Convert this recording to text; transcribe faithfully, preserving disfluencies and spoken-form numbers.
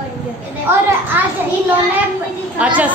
और आज इन्होंने अच्छा।